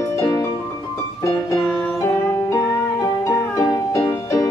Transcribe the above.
(no speech)